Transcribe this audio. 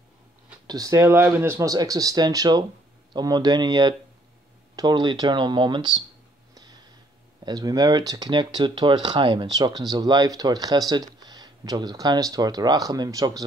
To stay alive in this most existential, of modern yet totally eternal moments, as we merit to connect to Torat Chaim, instructions of life, Torat Chesed, instructions of kindness, Torat Rachamim, instructions